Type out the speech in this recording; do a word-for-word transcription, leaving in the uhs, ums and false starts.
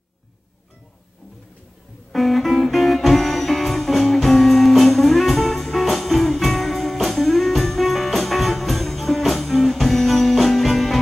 (no speech)